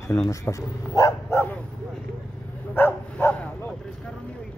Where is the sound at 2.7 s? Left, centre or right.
Left.